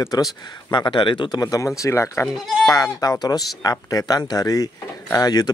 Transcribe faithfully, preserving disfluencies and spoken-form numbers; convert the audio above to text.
Terus maka dari itu teman-teman silakan pantau terus updatean dari uh, YouTube.